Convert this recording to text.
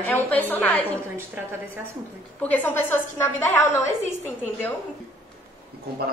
É um personagem. E é importante tratar desse assunto, né? Porque são pessoas que na vida real não existem, entendeu? Em comparação.